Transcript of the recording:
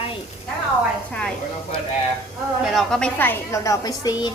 แล้วออย ใช่ ไม่ต้องเปิดแอร์ เดี๋ยวเราก็ไปใส่เราไปซีน